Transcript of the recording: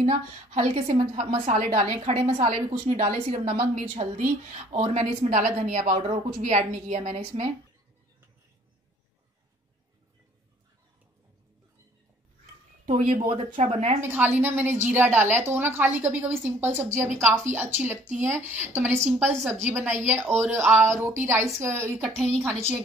ना हल्के से मसाले डाले हैं, खड़े मसाले भी कुछ नहीं डाले, सिर्फ नमक, मिर्च, हल्दी और मैंने इसमें डाला धनिया पाउडर, और कुछ भी ऐड नहीं किया मैंने इसमें। तो ये बहुत अच्छा बना है। मैं खाली ना मैंने जीरा डाला है, तो ना खाली कभी कभी सिंपल सब्जियां भी काफ़ी अच्छी लगती हैं, तो मैंने सिंपल सब्जी बनाई है। और रोटी राइस इकट्ठे नहीं खानी चाहिए।